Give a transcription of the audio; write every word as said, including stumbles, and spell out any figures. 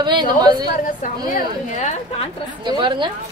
இந்த மாதிரி பாருங்க, செமையா இருக்குங்க. கான்ட்ராஸ்ட். இங்க பாருங்க.